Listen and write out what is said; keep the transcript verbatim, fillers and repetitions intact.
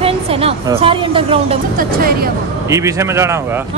Fence है ना, हाँ। सारी अंडरग्राउंड है, बहुत अच्छा एरिया वो। ये विषय में जाना होगा।